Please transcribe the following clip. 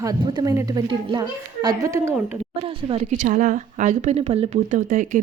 అద్భుతమైనటువంటి నెల అద్భుతంగా ఉంటుంది. కుంభరాశి వారికి చాలా ఆగిపోయిన పనులు పూర్తవుతాయి.